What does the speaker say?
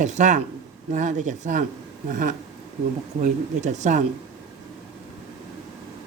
จัดสร้างนะฮะได้จัดสร้างนะฮะหลวงพ่อกวยได้จัดสร้าง